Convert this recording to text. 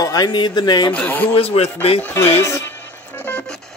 I need the names of who is with me, please.